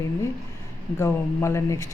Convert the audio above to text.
ఇంకా మళ్ళీ నెక్స్ట్.